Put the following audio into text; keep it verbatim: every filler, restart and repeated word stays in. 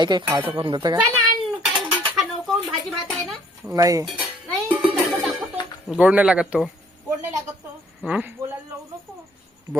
काही खायचं करून देतं का? चला आण, काही बी खाणं काऊन भाजी भात आहे ना? नाही. नाही, दाखव, दाखवतो. गोड नाही लागत तो. गोड नाही लागत तो. हं? बोलायला लावू नको.